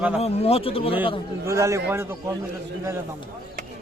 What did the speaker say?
দুধালি ওখানে তো কম। দাম।